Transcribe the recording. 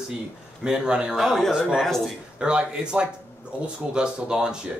Men running around. Oh yeah, they're nasty. They're like, it's like old school Dusk Till Dawn shit.